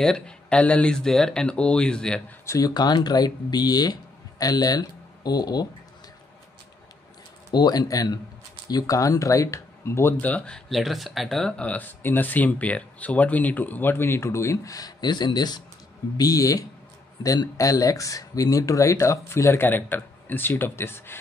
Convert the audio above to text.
LL is there and O is there, so you can't write B A L L O O O and N. You can't write both the letters at a in the same pair. So what we need to do in is in this BA then LX, we need to write a filler character instead of this.